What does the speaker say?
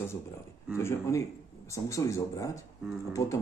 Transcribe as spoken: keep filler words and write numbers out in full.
Zobrali. Mm-hmm. Takže oni sa museli zobrať mm-hmm. a potom